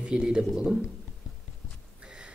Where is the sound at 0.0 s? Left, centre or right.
Centre.